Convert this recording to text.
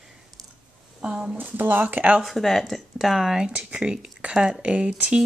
Block alphabet die to cut a T.